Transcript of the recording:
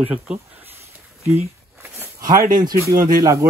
शकतो की हाय डेन्सिटीमध्ये लागवड.